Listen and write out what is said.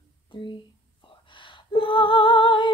3, 4. Light.